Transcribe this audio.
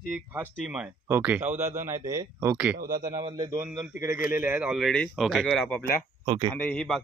ही खास टीम आहे. 14 जण आहेत हे. 14 जणांमधले दोन जण तिकडे गेलेले आहेत ऑलरेडी जागेवर आपापल्या. आणि ही बाकी.